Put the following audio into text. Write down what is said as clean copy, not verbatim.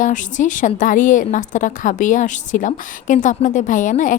আসছি, দাঁড়িয়ে নাস্তাটা খাবিয়ে আসছিলাম, কিন্তু আপনাদের ভাইয়া না।